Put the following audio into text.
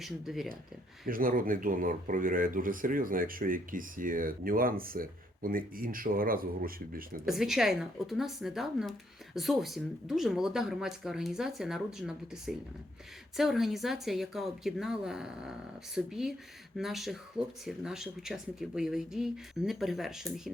Не довіряти. Міжнародний донор провіряє дуже серйозно, якщо якісь є нюанси, вони іншого разу гроші більш не дадуть. Звичайно, от у нас недавно зовсім дуже молода громадська організація "Народжена бути сильними". Це організація, яка об'єднала в собі наших хлопців, наших учасників бойових дій, неперевершених.